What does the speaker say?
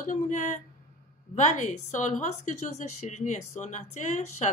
خودمونه، ولی سالهاست که جز شیرینی سنتی.